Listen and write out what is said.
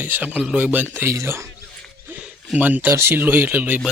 પણ લોહી બંધ થઈ જાવ. મન તરસી લોહી એટલે લોહી બંધ.